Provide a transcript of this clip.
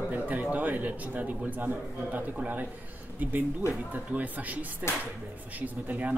Del territorio della città di Bolzano in particolare di ben due dittature fasciste, cioè del fascismo italiano.